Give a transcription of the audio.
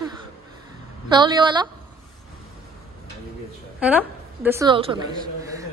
Rahul, ये वाला है ना, this is also nice.